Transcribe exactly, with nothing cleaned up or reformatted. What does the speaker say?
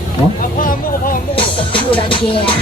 어? 밥 안 먹어, 밥 안 먹어. 쿨하게.